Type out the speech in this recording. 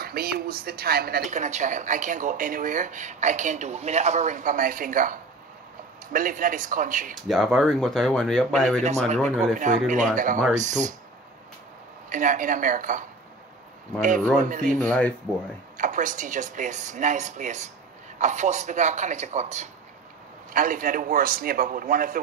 Mi use the time in a child. I can go anywhere. I can do. Mi nuh have a ring pon my finger. Mi live inna this country. Yuh have a ring, but a di one weh yuh buy weh di man run weh lef weh yuh did want married to. In America. Man run fi him life, boy. A prestigious place, nice place. A first mi go a Connecticut. I live in the worst neighborhood, one of the